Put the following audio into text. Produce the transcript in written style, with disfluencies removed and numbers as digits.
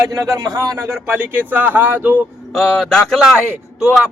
संभाजीनगर महानगरपालिकेचा हा जो दाखला आहे तो.